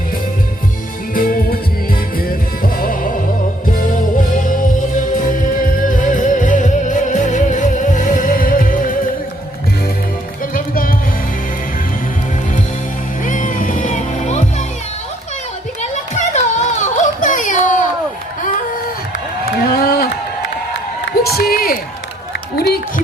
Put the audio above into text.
무지개 타고. 감사합니다. 네, 오빠야, 오빠야, 어디 갈라 카노? 오빠야. 아, 야, 혹시 우리.